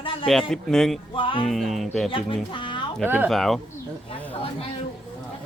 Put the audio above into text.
81 81 อยากเป็นสาว